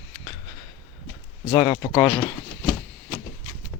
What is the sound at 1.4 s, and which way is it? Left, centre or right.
Speech, centre.